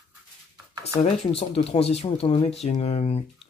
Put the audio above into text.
Ça va être une sorte de transition étant donné qu'il y a une